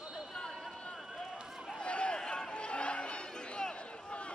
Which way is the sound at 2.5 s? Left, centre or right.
Left.